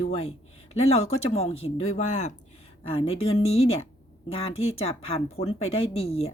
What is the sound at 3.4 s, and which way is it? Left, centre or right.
Speech, left.